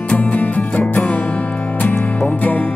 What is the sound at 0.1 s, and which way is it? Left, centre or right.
Music, left.